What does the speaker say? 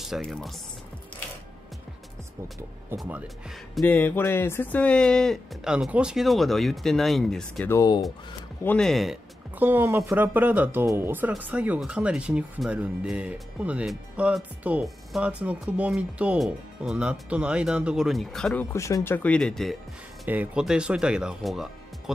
してあげます。スポット奥まで。で、これ説明、公式動画では言ってないんですけど、ここね、このままプラプラだとおそらく作業がかなりしにくくなるんで、このね、パーツのくぼみとこのナットの間のところに軽く瞬着入れて、固定しといてあげた方が。